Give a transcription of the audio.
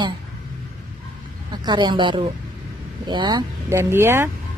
Akar yang baru ya, dan dia